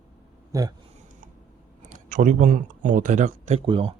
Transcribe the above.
네, 조립은 뭐 대략 됐고요.